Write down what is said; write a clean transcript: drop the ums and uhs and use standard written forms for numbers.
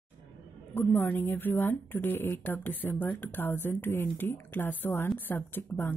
Good morning everyone. Today 8th of December 2020, class 1, subject Bangla.